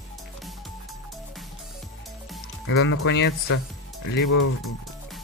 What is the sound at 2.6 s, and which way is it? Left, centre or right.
Speech, left.